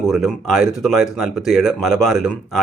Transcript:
1947 മലബാറിലും.